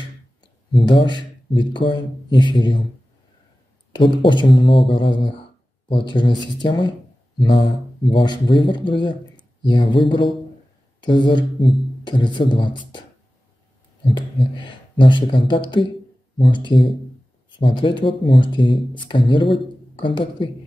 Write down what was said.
Dash, Bitcoin, Ethereum. Тут очень много разных платежных систем на ваш выбор, друзья. Я выбрал Tether TRC20. Вот у меня наши контакты. Можете смотреть, вот можете сканировать контакты.